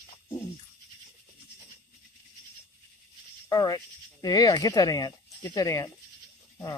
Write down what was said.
All right. Yeah, get that ant. Get that ant.